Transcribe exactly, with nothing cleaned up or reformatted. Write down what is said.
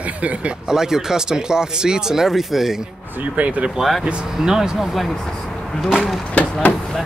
I like your custom cloth seats and everything. So you painted it black? It's no, it's not black. It's blue. It's like black.